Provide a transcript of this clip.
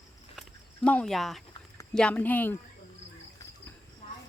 เมายา ยามันแฮง